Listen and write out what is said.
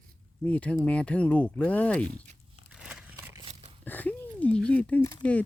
มีทั้งแม่ทั้งลูกเลย เฮ้ยมีทั้งเอ้ย